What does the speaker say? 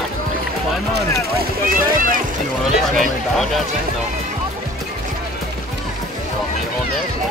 Climb on. You want to climb on my back? You want me to hold this?